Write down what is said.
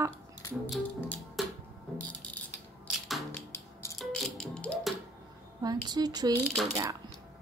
Up. 1, 2, 3, go down.